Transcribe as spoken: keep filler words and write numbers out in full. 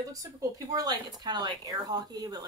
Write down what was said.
It looks super cool. People are like, it's kind of like air hockey, but like